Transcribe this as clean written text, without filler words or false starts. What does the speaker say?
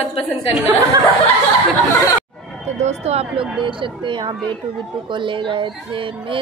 पसंद करना। तो दोस्तों आप लोग देख सकते हैं यहाँ बेटू बिट्टू को ले गए थे।